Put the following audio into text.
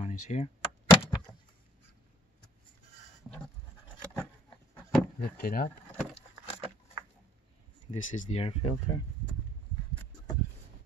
One is here. Lift it up. This is the air filter.